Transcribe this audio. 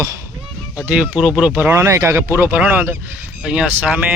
હજી પૂરો પૂરો ભરણો નહીં, કારણ કે પૂરો ભરણો અહીંયા સામે.